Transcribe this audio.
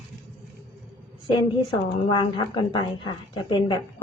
เส้นที่2วางทับกันไปค่ะ จะเป็นแบบ